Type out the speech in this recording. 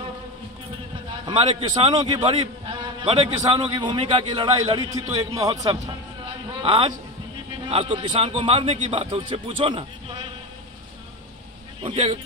हमारे किसानों की बड़े किसानों की भूमिका की लड़ाई लड़ी थी तो एक महोत्सव था। आज तो किसान को मारने की बात है, उससे पूछो ना, उनके।